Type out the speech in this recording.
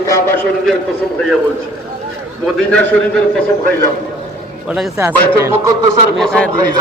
কাবা শরীফের কসম খাইয়া বলছি, মদিনা শরীফের কসম খাইলাম, ওনার কাছে আছে। বাইতুল মুকাদ্দাসের কসম খাইলাম।